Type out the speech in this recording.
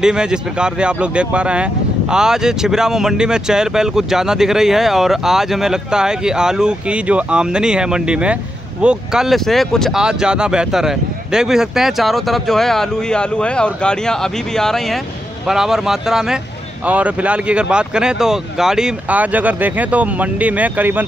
में जिस प्रकार से आप लोग देख पा रहे हैं, आज छिबरामऊ मंडी में चहल पहल कुछ ज़्यादा दिख रही है और आज हमें लगता है कि आलू की जो आमदनी है मंडी में वो कल से कुछ आज ज़्यादा बेहतर है। देख भी सकते हैं चारों तरफ जो है आलू ही आलू है और गाड़ियां अभी भी आ रही हैं बराबर मात्रा में। और फिलहाल की अगर बात करें तो गाड़ी आज अगर देखें तो मंडी में करीबन